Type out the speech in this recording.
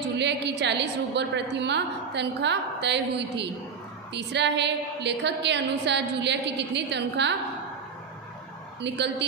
Julia की 40 rouble प्रतिमाह तनख्वाह तय हुई थी। तीसरा है, लेखक के अनुसार जूलिया की कितनी तनख्वाह निकलती।